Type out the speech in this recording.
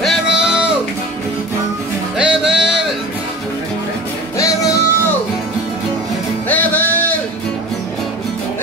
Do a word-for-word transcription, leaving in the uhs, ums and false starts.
Hey, Rose! Hey, baby! Hey, Rose! Hey, baby!